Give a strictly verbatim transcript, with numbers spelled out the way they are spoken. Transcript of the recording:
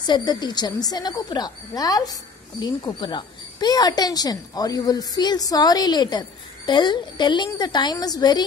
Said the teacher. Miss என்ன கூப்பிட்றா? Ralph அப்படின்னு கூப்பிட்றா. Pay attention or you will feel sorry later. Tell telling the time is very.